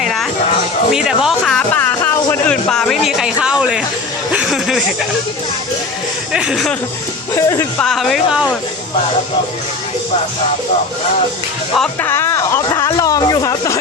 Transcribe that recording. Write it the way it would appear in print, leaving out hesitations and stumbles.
นะ มีแต่พ่อค้าป่าเข้าคนอื่นป่าไม่มีใครเข้าเลย คนอื่นป่าไม่เข้า ออฟท้าลองอยู่ครับตอน